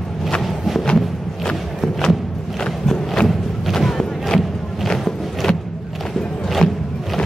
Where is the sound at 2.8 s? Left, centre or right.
Centre.